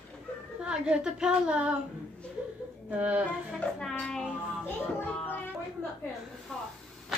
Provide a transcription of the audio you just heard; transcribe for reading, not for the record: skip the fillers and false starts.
I got the pillow. Yes, that's nice. Away from that pan, it's hot.